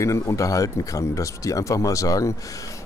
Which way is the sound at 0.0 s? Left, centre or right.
Left.